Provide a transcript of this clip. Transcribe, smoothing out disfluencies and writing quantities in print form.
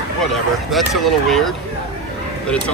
Whatever. That's a little weird that it's